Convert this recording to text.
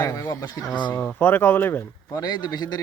অভ্যাস করতেছি। পরে কবে লইবেন? পরে এই তো বেশি দেরি।